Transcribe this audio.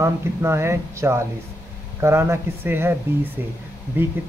काम कितना है 40, कराना किससे है बी से, बी।